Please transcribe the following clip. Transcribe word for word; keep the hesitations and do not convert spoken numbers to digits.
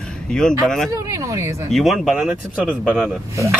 You want banana? Absolutely no reason. You want banana chips or is banana?